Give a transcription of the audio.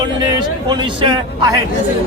19, 19 আহেন।